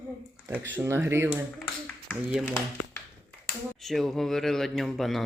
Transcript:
Так що нагріли, їмо. Ще уговорила днем банан.